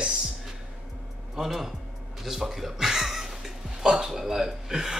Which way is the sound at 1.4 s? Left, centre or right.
Centre.